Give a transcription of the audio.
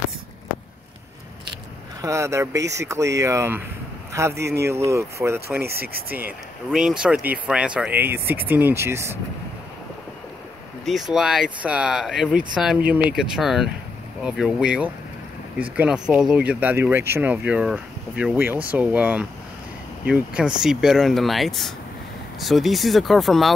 They're basically have this new look for the 2016. Rims are different, are 16 inches. These lights, every time you make a turn of your wheel, it's gonna follow the direction of your wheel, so you can see better in the night. So this is a car from